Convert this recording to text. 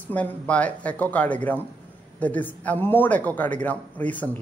By echocardiogram, that is M-mode echocardiogram recently.